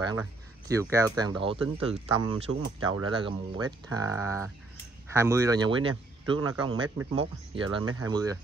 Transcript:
Bạn rồi. Chiều cao toàn độ tính từ tâm xuống mặt chậu đã là gần 1m20 rồi nha quý anh em. Trước nó có 1m, 1m1, giờ lên 1m20 rồi.